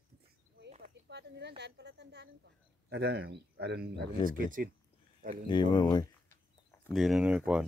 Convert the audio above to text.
Uy, pati pa nilan, dan palatandaan ka. Aden sketch. Di mo, uy. Di na kuan.